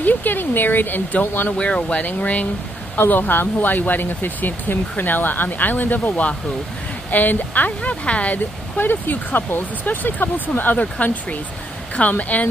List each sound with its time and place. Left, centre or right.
0.0 s speech: left
1.6 s speech: left
3.0 s speech: left
8.7 s speech: left